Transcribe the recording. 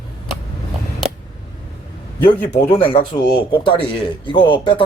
여기 보조 냉각수 꼭다리 이거 뺐다.